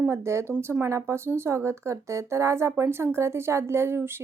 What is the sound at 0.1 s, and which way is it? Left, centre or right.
Speech, right.